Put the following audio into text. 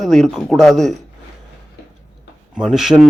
இருக்கக்கூடாது. மனுஷன்.